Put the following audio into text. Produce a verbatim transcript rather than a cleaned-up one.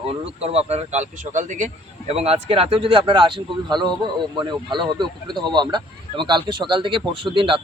অনুরোধ করবো আপনারা কালকে সকাল থেকে এবং আজকে রাতেও যদি আপনারা আসেন খুবই ভালো হবো, ও মানে ভালো হবে, উপকৃত হবো আমরা। এবং কালকে সকাল থেকে পরশু দিন রাত।